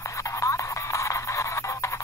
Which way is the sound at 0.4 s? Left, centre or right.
Left.